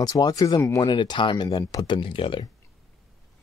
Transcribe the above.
Let's walk through them one at a time and then put them together.